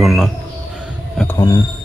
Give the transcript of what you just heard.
না। এখন।